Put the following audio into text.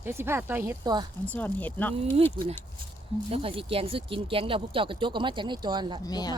เดี๋ยวสิพาต่อยเห็ดตัว มันซ่อนเห็ดเนาะ อุ้ยพุ่นน่ะ แล้วข่อยสิแกงสู่กิน แกงแล้วพวกเจ้าก็จกออกมาจากในจอนล่ะ แม่น จกมา